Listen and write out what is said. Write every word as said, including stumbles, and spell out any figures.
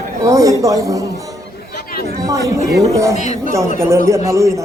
โอ้ยยังต่อยมึง ปล่อยมือ เจ้านี่ก็เลินเลียนมาลุยนะ.